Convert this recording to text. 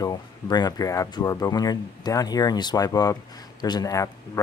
It'll bring up your app drawer, but when you're down here and you swipe up, there's an app.